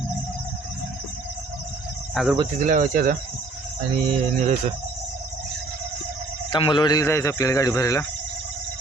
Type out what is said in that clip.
अगरबत्ती लावायची आता आणि निघायचं. तांबलवाडीला जायचं आपल्याला गाडी भरायला.